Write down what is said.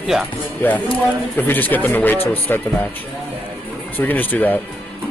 Yeah. Yeah. If we just get them to wait till we start the match. So we can just do that.